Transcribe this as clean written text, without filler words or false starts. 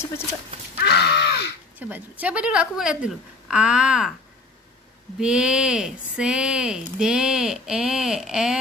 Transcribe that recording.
Coba, coba. Coba dulu. Coba dulu, aku mau lihat dulu. A, B, C, D, E,